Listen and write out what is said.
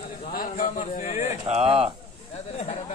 हाँ।